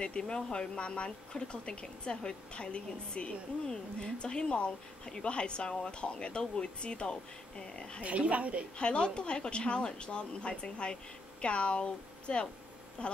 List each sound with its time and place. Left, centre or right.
0.0 s speech: left
8.0 s speech: right
8.7 s speech: left